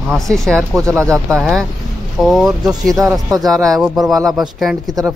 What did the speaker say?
हांसी शहर को चला जाता है और जो सीधा रास्ता जा रहा है वो बरवाला बस स्टैंड की तरफ।